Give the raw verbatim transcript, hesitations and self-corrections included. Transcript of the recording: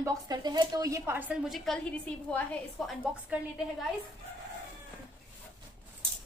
Unbox करते हैं। तो ये पार्सल मुझे कल ही रिसीव हुआ है, इसको अनबॉक्स कर लेते हैं गाइस।